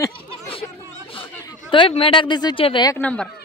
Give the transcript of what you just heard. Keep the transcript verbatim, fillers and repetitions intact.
तो मेढक दिसूचे बे एक नंबर।